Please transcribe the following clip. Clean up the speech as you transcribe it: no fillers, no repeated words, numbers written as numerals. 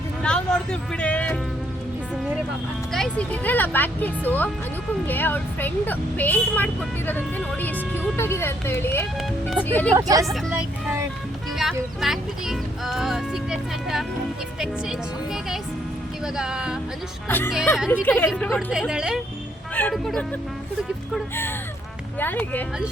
ನಾವು ನೋಡ್ತೀವಿ ಬಿಡಿ. ಗೈಸ್, ಇದಿದೆಲ್ಲ ಬ್ಯಾಕ್ ಕೇಸು ಅನುಪಮ್ಗೆ ಅವಳ ಫ್ರೆಂಡ್ ಪೇಂಟ್ ಮಾಡಿ ಕೊಟ್ಟಿರೋದಂತೆ. ನೋಡಿ ಎಷ್ಟು ಕ್ಯೂಟ್ ಆಗಿದೆ ಅಂತ ಹೇಳಿ. It's really Just like her. Back to the Secret Santa gift exchange. Okay guys, ಇವಾಗ ಅನುಷ್ಕಾಗೆ ಅನ್ವಿತಾ ಗಿಫ್ಟ್ ಕೊಡ್ತಾ ಇದ್ದಾಳೆ. ಕೊಡು ಕೊಡು ಕೊಡು, ಗಿಫ್ಟ್ ಕೊಡು. ಯಾರಿಗೆ?